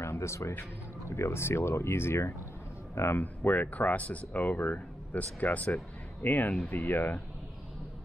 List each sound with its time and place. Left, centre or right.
0.0 s speech: left
3.2 s speech: left